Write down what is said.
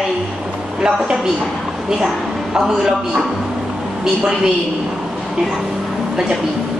เราก็จะบีบนี่ค่ะเอามือเราบีบ บริเวณ นี่ค่ะเราจะบีบ